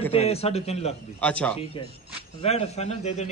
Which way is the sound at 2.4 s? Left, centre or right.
Centre.